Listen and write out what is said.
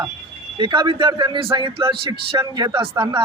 एका विद्यार्थ्यांनी सांगितलं, शिक्षण घेत असताना.